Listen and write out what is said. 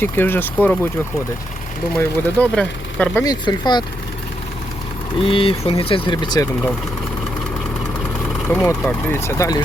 Тільки вже скоро будуть виходити. Думаю, буде добре. Карбамід, сульфат і фунгіцид з гербіцидом дав. Тому отак, дивіться, далі.